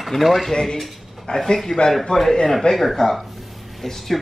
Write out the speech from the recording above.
You know what, JD? I think you better put it in a bigger cup. It's too